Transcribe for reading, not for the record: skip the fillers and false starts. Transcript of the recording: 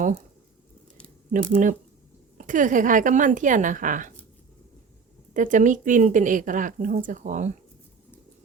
หนึบๆ คือคล้ายๆกับมันเทียนนะคะ แต่จะมีกลิ่นเป็นเอกลักษณ์ของเจ้าของ